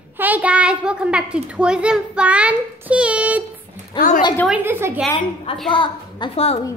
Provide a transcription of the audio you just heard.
Hey guys, welcome back to Toys and Fun Kids. We're doing this again. I thought we